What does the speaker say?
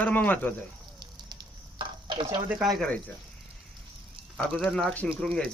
कर्म महत्वाचं आहे. त्याच्यामध्ये काय करायचं, अगोदर नाक शिंकरून घ्यायचं.